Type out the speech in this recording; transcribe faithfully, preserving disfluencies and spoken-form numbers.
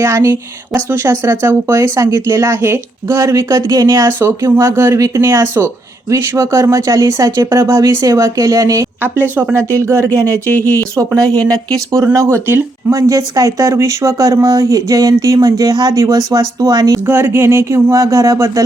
आणि वास्तुशास्त्राचा उपाय सांगितलेला आहे. घर विकत घेणे असो किंवा घर विकणे असो, विश्वकर्म चालिसाचे प्रभावी सेवा केल्याने आपले स्वप्नातील घर घेण्याचे ही स्वप्न हे नक्कीच पूर्ण होतील. म्हणजेच काय, तर विश्वकर्म जयंती म्हणजे हा दिवस वास्तू आणि घर घेणे किंवा घराबद्दल.